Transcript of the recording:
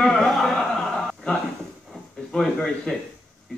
Cut. This boy is very sick. He's